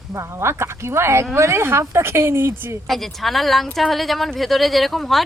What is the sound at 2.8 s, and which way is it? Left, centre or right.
A woman's voice, centre.